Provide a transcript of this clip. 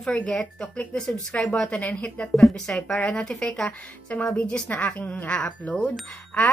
Forget to click the subscribe button and hit that bell beside para notify ka sa mga videos na aking a-upload.